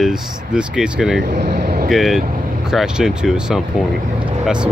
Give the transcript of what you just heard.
This gate's gonna get crashed into at some point. That's the